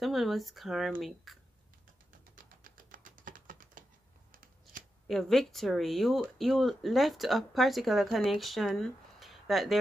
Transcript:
Someone was karmic. Your victory. You left a particular connection that there